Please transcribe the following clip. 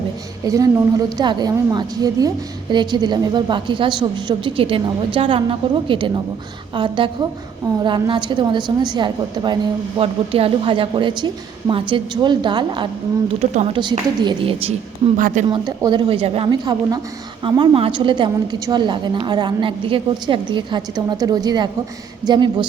এই জন্য নুন হলুদটা আগে আমি মাখিয়ে দিয়ে রেখে দিলাম। এবার বাকি কাজ সবজি টবজি কেটে নেবো, যা রান্না করবো কেটে নেবো। আর দেখো রান্না আজকে তোমাদের সঙ্গে শেয়ার করতে পারিনি। বটবটি আলু ভাজা করেছি, মাছের ঝোল, ডাল আর দুটো টমেটো সিদ্ধ দিয়ে দিয়েছি ভাতের মধ্যে, ওদের হয়ে যাবে, আমি খাবো না। আমার মাছ হলে তেমন কিছু আর লাগে না। আর রান্না একদিকে করছি একদিকে খাচ্ছি, তোমরা তো রোজই দেখো যে আমি বসে।